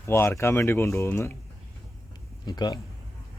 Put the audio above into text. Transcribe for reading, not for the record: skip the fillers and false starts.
വാർക്കാൻ വേണ്ടി കൊണ്ടുപോകുന്നു. നിൽക്കാം.